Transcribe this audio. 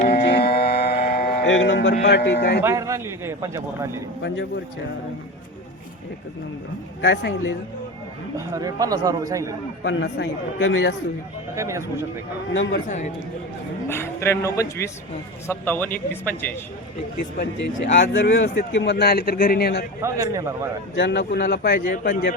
एक number party काय? बाहेर आणलेली काय, पंजाबवरून आणलेली. पंजाबवरच्या. एकच नंबर. काय सांगितले? अरे, 50,000 रुपये सांगितले. 50 सांगितलं, कमी जास्त होईल. कमी जास्त होऊ शकते. नंबर सांगायचं. 9325573185. 3185. आज जर व्यवस्थित किंमत नाही आली तर घरी नेणार? हा, घरी नेणार बघा. ज्यांना कुणाला पाहिजे पंजाब.